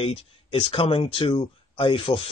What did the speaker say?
is coming to a fulfillment.